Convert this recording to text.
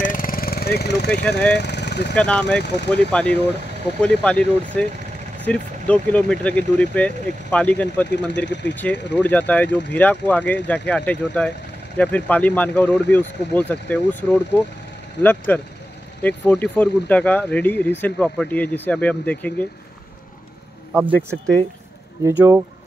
एक लोकेशन है जिसका नाम है खोपोली पाली रोड। खोपोली पाली रोड से सिर्फ 2 किलोमीटर की दूरी पे एक पाली गणपति मंदिर के पीछे रोड जाता है, जो भीरा को आगे जाके अटैच होता है, या फिर पाली मानगांव रोड भी उसको बोल सकते हैं। उस रोड को लगकर एक 44 गुंठा का ready resale property है, जिसे अभी हम देखेंगे। आप देख सकते हैं ये जो।